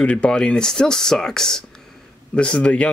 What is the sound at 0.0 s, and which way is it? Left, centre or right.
Speech, left.